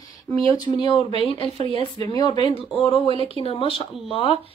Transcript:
148 الف ريال، 740 الاورو، ولكن ما شاء الله.